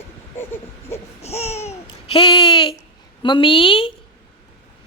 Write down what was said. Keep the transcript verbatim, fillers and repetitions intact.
હે મમ્મી.